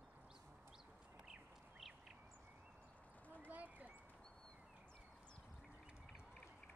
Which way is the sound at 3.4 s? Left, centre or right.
Right.